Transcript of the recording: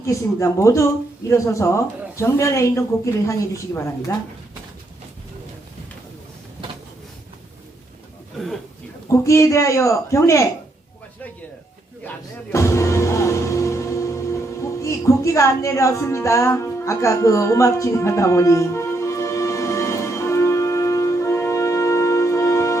있겠습니다. 모두 일어서서 정면에 있는 국기를 향해 주시기 바랍니다. 국기에 대하여 경례. 국기가 안 내려왔습니다. 아까 그 음악 진행하다 보니.